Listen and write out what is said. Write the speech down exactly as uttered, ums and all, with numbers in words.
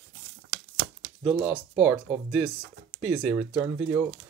The last part of this P S A return video.